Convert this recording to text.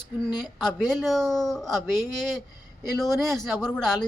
ఆ వేలోనే అసలు ఎవరు కూడా.